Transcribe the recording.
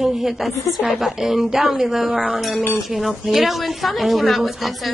Hit that subscribe button down below or on our main channel page. You know, when Sana came out with this, I